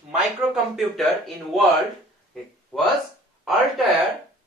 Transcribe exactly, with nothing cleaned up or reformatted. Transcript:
Microcomputer in world was Altair.